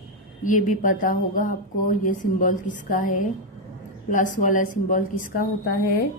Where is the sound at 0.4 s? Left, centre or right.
Left.